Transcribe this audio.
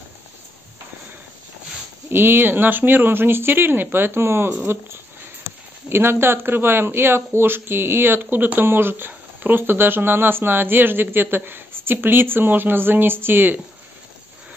И наш мир, он же не стерильный, поэтому вот иногда открываем и окошки, и откуда-то может просто даже на нас, на одежде где-то с теплицы можно занести.